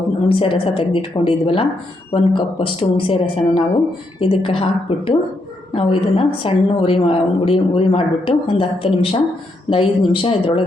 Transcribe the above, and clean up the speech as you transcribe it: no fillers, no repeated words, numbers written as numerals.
ಹುಣಸೆ ರಸ ತೆಗೆದಿಟ್ಕೊಂಡಿದ್ವಲ್ಲ, 1 ಕಪ್ಪಷ್ಟು ಹುಣಸೆ ರಸನ ನಾವು ಇದಕ್ಕೆ ಹಾಕಿಬಿಟ್ಟು ನಾವು ಇದನ್ನು ಸಣ್ಣ ಉರಿ ಮಾಡಿಬಿಟ್ಟು ಒಂದು 10 ನಿಮಿಷ, ಒಂದು 5 ನಿಮಿಷ ಇದರೊಳಗೆ.